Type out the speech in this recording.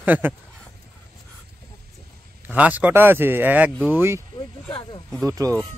হাঁস কটা আছে? 1 2 দুটো।